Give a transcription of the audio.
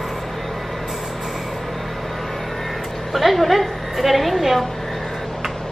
Hold on, hold on. I got a hangnail.